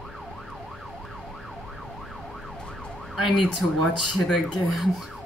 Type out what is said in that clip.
I need to watch it again.